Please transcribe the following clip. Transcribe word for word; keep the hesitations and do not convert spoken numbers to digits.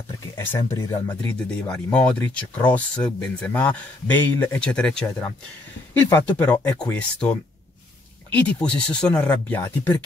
Perché è sempre il Real Madrid dei vari Modric, Kroos, Benzema, Bale, eccetera eccetera. Il fatto però è questo. I tifosi si sono arrabbiati perché